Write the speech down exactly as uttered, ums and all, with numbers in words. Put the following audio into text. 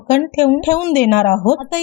ठेवून ठेवून देणार आहोत. आता.